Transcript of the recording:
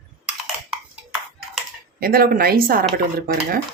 எந்த அளவுக்கு நைஸாக அரைப்பட்டு வந்துருக்கு பாருங்க.